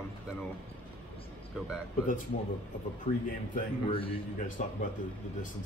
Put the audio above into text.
Then we'll go back. But that's more of a pregame thing where you guys talk about the distance.